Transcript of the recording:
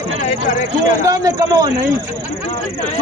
Tuungane kama wananchi.